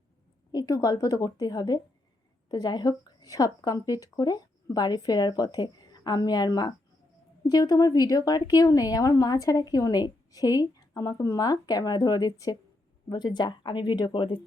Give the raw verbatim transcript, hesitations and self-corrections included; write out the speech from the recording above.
একটু গল্প তো করতেই হবে। তো যাই হোক, সব কমপ্লিট করে বাড়ি ফেরার পথে আমি আর মা, যেহেতু আমার ভিডিও করার কেউ নেই, আমার মা ছাড়া কেউ নেই, সেই আমাকে মা ক্যামেরা ধরে দিচ্ছে, বলছে যা আমি ভিডিও করে দিচ্ছি।